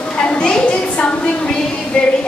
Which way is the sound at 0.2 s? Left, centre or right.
Left.